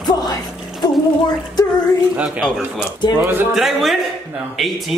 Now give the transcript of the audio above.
5, 4, 3. Okay. Overflow. Damn it. What was it? Did I win? No. 18.